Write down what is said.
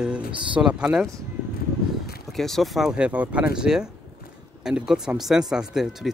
Solar panels. Okay, so far we have our panels here, and we've got some sensors there to